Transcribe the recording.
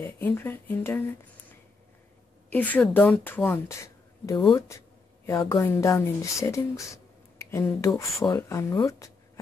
internet. If you don't want the root, you are going down in the settings and do full unroot.